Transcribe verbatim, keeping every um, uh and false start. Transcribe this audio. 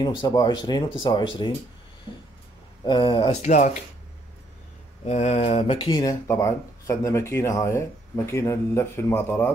وسبعة وعشرين وتسعة وعشرين. آه، اسلاك، آه، ماكينة، طبعا أخذنا ماكينة، هاي ماكينة للف الماطرات.